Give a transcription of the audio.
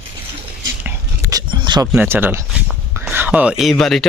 সব ন্যাচারাল। ও, এই বাড়িটা।